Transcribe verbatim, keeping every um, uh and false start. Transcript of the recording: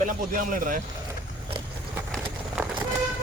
എല്ലാം പുതിയ നമ്മൾ ഇടണേ.